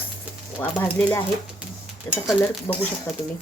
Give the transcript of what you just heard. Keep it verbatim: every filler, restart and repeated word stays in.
भाजलेले आहेत, त्याचा कलर बघू शकता तुम्ही.